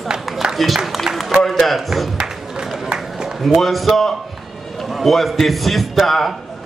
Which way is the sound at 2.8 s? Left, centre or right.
Centre.